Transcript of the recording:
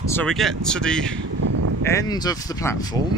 So we get to the end of the platform.